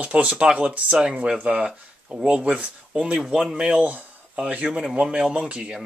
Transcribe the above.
Post-apocalyptic setting with a world with only one male human and one male monkey, and